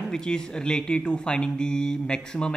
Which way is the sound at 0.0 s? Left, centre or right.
Centre.